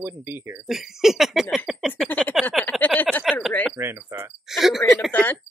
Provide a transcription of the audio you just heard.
Wouldn't be here. Right? Random thought. Random thought.